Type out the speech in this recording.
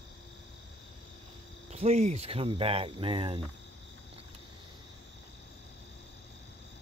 Please come back, man.